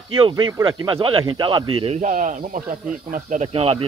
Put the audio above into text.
Aqui eu venho por aqui, mas olha, gente, a ladeira. Eu já vou mostrar aqui como a cidade aqui é uma ladeira.